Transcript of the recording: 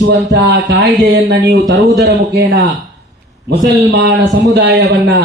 ಕಾಯ್ದೆಯನ್ನ ನೀವು ತರುವುದರ ಮುಖೇನ ಮುಸಲ್ಮಾನ ಸಮುದಾಯವನ್ನ.